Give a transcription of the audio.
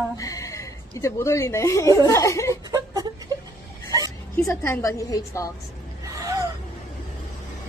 이제 못 올리네. He's a 10, but he hates dogs.